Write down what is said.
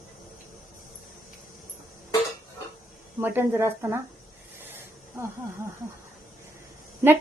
मटण जर असतं ना, हा हा हा हा.